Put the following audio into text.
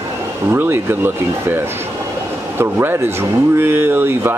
Really a good looking fish. The red is really